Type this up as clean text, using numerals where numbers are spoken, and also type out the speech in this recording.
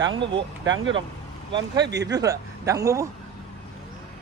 ดังบ่บุดังอยู่ดอกมันเคยบีบอยู่ละดังบ่บุ